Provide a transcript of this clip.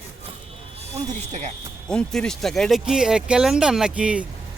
29 টাকা। 29 টাকা। এটা কি ক্যালেন্ডার নাকি?